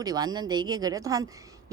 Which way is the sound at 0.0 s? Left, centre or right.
Centre.